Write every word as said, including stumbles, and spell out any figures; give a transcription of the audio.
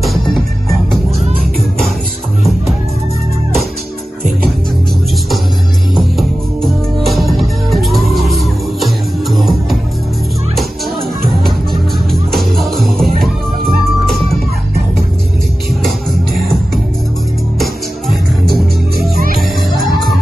I wanna make your body scream. Then you will know just what I mean. twenty-four karat gold. Don't let the code. I wanna lick you up and down. And I wanna lay you down. Come.